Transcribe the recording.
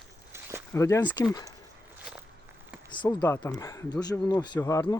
Радянським солдатам. Дуже воно все гарно.